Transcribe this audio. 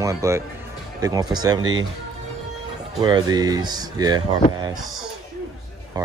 But they're going for 70. What are these? Yeah, hard pass.